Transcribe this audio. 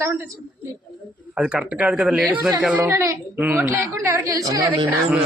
ఉంటుంది చెప్పండి. అది కరెక్ట్ కాదు కదా, లేడీస్ మీదకి వెళ్ళడం. ఓట్లు లేకుండా ఎవరు గెలిచలేదు ఇక్కడ.